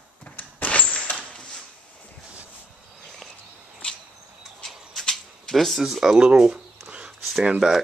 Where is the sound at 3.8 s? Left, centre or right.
Left.